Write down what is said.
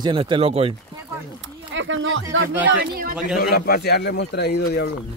Diciendo este loco hoy. Es que no, dormido venido. Solo a pasear le hemos traído, diablo.